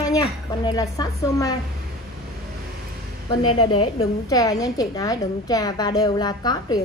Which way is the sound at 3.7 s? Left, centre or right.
Left.